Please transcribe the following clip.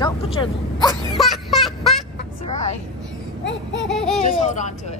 Don't put your... It's all right. Just hold on to it.